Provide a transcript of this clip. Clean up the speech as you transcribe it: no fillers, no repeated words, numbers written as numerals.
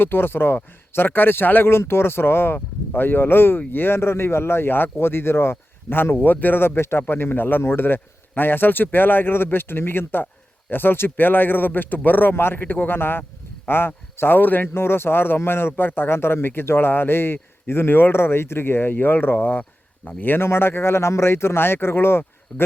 ತೋರಿಸ್ರೋ, ಸರ್ಕಾರಿ ಶಾಲೆಗಳನ್ನ ತೋರಿಸ್ರೋ. ಅಯ್ಯೋ ಲೋ, ಏನ್ರೋ ನೀವೆಲ್ಲ ಯಾಕೆ ಓದಿದಿರೋ? ನಾನು ಓದಿರೋದು ಬೆಸ್ಟಪ್ಪ ನಿಮ್ಮನ್ನೆಲ್ಲ ನೋಡಿದ್ರೆ. ನಾ SLC fail ಆಗಿರೋದು ಬೆಸ್ಟ್ ನಿಮಗಿಂತ. SLC fail ಆಗಿರೋದು ಬೆಸ್ಟ್. ಬರ್ರೋ, ಮಾರ್ಕೆಟಿಗೆ ಹೋಗೋಣ. 1800, 1900 ರೂಪಾಯಿಗೆ ತಗೊಂತಾರೆ ಮೆಕ್ಕೆಜೋಳ. ಲೇ, ಇದನ್ನ ಹೇಳ್ರೋ ರೈತರಿಗೆ, ಹೇಳ್ರೋ. ನಾವು ಏನು ಮಾಡೋಕ್ಕಾಗಲ್ಲ, ನಮ್ಮ ರೈತರು ನಾಯಕರುಗಳು.